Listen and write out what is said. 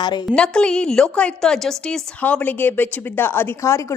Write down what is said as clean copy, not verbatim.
ನಕಲಿ ಲೋಕಾಯುಕ್ತ ಜಸ್ಟಿಸ್ ಹಾವಳಿಗೆ ಬೆಚ್ಚಿಬಿದ್ದ ಅಧಿಕಾರಿಗಳು.